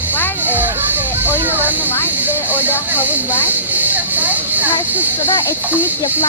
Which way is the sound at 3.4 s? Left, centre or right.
Right.